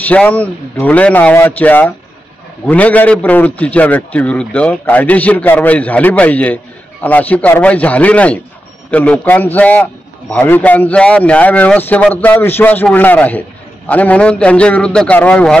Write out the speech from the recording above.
श्याम ढोले नावाच्या गुन्हेगारी प्रवृत्तीच्या व्यक्तीविरुद्ध कायदेशीर कारवाई झाली पाहिजे आणि अशी कारवाई झाली नाही तर लोकांचा, भाविकांचा न्यायव्यवस्थेवरचा विश्वास उडणार आहे आणि म्हणून त्यांच्याविरुद्ध कारवाई व्हावी.